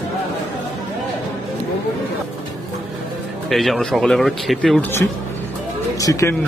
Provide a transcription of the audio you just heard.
এই যে আমরা সকলে এবার খেতে উঠছি চিকেন।